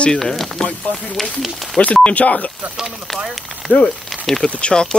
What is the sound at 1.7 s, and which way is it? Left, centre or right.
Speech, left.